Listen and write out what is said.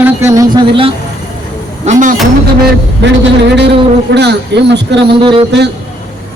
ಕಾರಣಕ್ಕೆ ನಿಲ್ಲಿಸೋದಿಲ್ಲ. ನಮ್ಮ ಪ್ರಮುಖ ಬೇಡಿಕೆಗಳು ಈಡೇರುವವರೆಗೂ ಕೂಡ ಈ ಮುಷ್ಕರ ಮುಂದುವರಿಯುತ್ತೆ.